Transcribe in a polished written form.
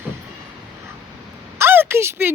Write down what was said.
Alkış benim.